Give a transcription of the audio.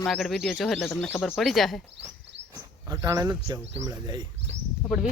આગળ વિડીયો જોવો એટલે તમને ખબર પડી જશે. અટાણે નથી કેવું કેમડા જાય. આપણે.